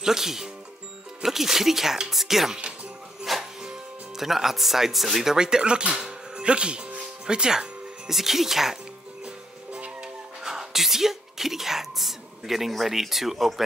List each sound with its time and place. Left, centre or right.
0.0 s speech: centre
3.3 s music: centre
4.2 s speech: centre
9.2 s music: right
10.4 s speech: centre